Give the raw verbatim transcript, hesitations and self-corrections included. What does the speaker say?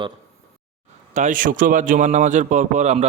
তাই শুক্রবার জুমার নামাজের পরপর আমরা।